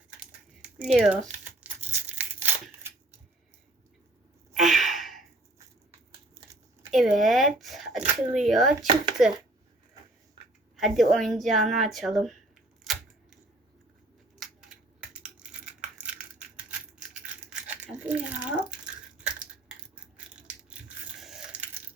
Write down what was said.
Biliyoruz. Evet, açılıyor, çıktı. Hadi oyuncağını açalım. Ne bu ya?